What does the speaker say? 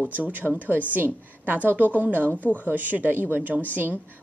族城特性，打造多功能复合式的艺文中心。